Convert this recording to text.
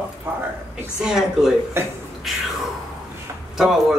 Part. Exactly. Talk about